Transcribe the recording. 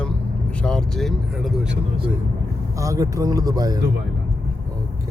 ഷാർജയും ഇടതുവശം Dubai. ആ കെട്ടിടങ്ങൾ ദുബായാണ്. ദുബായിലാണ്. ഓക്കെ.